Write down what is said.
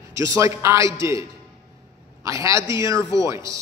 Just like I did. I had the inner voice.